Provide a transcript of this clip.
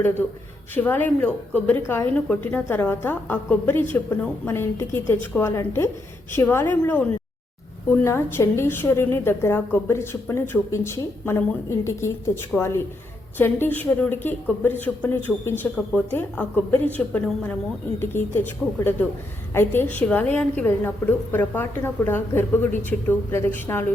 శివాలయంలో కొబ్బరికాయను కొట్టిన తర్వాత ఆ కొబ్బరి చెప్పును మన ఇంటికి తెచ్చుకోవాలంటే శివాలయంలో ఉన్న చండీశ్వరుని దగ్గర కొబ్బరి చిప్పును చూపించి మనము ఇంటికి తెచ్చుకోవాలి. చండీశ్వరుడికి కొబ్బరి చిప్పును చూపించకపోతే ఆ కొబ్బరి చిప్పును మనము ఇంటికి తెచ్చుకోకూడదు. అయితే శివాలయానికి వెళ్ళినప్పుడు పొరపాటున కూడా గర్భగుడి చుట్టూ ప్రదక్షిణాలు